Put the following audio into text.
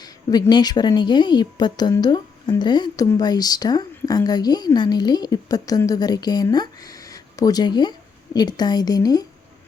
ವಿಘ್ನೇಶ್ವರನಿಗೆ 21 ಅಂದರೆ ತುಂಬ ಇಷ್ಟ. ಹಾಗಾಗಿ ನಾನಿಲ್ಲಿ 21 ಗರಿಕೆಯನ್ನು ಪೂಜೆಗೆ ಇಡ್ತಾ ಇದ್ದೀನಿ.